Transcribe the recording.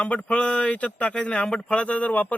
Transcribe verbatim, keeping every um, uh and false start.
आंबट फळ याच्यात टाकायचं नाही. आंबट फळाचा जर वापर.